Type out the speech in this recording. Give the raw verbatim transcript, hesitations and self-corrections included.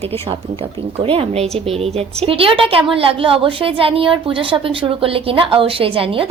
থেকে shopping topping করে আমরা এই যে বেরিয়ে যাচ্ছি। ভিডিওটা কেমন লাগলো অবশ্যই জানিও, আর পুজোর শপিং শুরু করলে কিনা অবশ্যই জানিও।